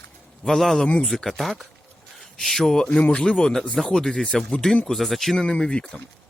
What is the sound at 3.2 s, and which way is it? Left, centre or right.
Speech, centre.